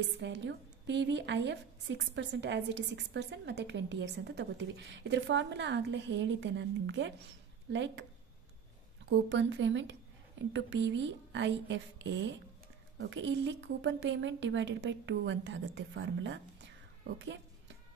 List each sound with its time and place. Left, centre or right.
0.2 s a woman's voice: right
9.1 s a woman's voice: right